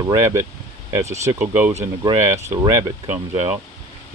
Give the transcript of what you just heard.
The rabbit, as the sickle goes in the grass, the rabbit comes out.